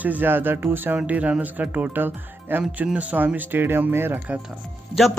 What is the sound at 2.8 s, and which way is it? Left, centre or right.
Speech, right.